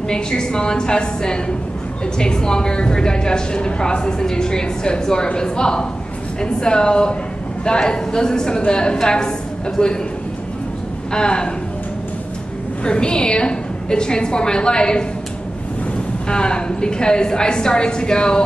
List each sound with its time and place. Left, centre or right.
0.1 s a woman's voice: centre
11.1 s a woman's voice: left
12.8 s a woman's voice: left
16.3 s a woman's voice: left